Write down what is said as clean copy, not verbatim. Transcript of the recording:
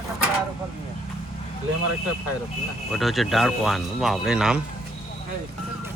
Flame আর একটা fire না। ওটা হচ্ছে ডার্ক ওয়ান, বাপরে নাম।